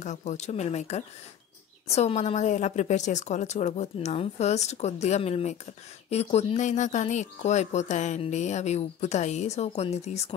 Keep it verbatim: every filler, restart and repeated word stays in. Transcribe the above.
కాకపోవచ్చు meal maker. So మనం అది ఎలా ప్రిపేర్ చేసుకోవాలో చూడబోతున్నాం. ఫస్ట్ కొద్దిగా మిల్ మేకర్, ఇది కొన్ని అయినా కానీ ఎక్కువ అయిపోతాయండి, అవి ఉబ్బుతాయి. సో కొన్ని తీసుకొని.